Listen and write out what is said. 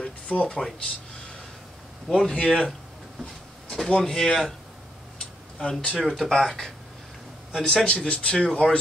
At 4 points. One here, one here, and two at the back. And essentially there's two